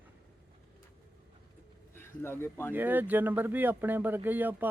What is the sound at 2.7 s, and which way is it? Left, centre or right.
Speech, centre.